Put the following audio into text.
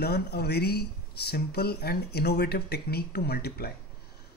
Learn a very simple and innovative technique to multiply.